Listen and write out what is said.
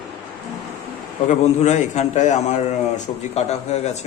ওকে বন্ধুরা, এখানটায় আমার সবজি কাটা হয়ে গেছে।